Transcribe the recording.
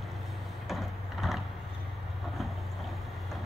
(no speech)